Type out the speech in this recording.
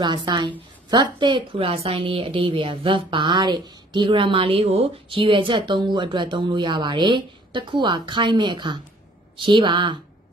ရာဆိုင် verb တဲ့ခူရာဆိုင်လေးရဲ့အဓိပ္ပာယ်က verb ပါတဲ့။ဒီ grammar လေးကိုရည်ရွယ်ချက်၃ခုအတွက်သုံးလို့ရပါတယ်။တစ်ခုကခိုင်းမဲ့အခါရေးပါ။